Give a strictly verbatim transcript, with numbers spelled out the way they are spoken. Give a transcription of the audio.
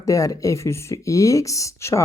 Değer f üssü x çarpı.